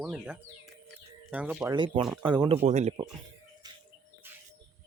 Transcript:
പോകുന്നില്ല, ഞങ്ങൾക്ക് പള്ളിയിൽ പോകണം, അതുകൊണ്ട് പോകുന്നില്ല ഇപ്പോൾ.